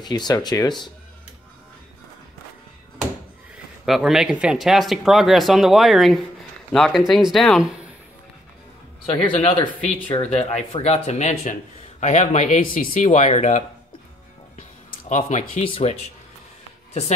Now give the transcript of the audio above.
If you so choose. But we're making fantastic progress on the wiring, knocking things down. So here's another feature that I forgot to mention. I have my ACC wired up off my key switch to send.